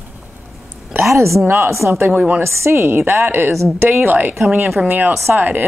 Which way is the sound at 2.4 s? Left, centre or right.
Right.